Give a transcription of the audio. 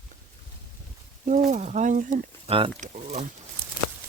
Yo, અહીંયા આ તો.